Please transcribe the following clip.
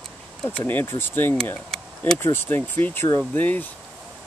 That's an interesting feature of these.